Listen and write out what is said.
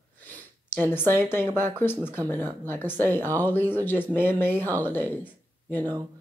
And the same thing about Christmas coming up. Like I say, all these are just man-made holidays, you know.